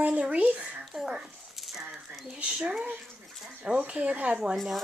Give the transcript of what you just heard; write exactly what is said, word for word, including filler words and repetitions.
On the wreath? No. You sure? Okay, I've had one now.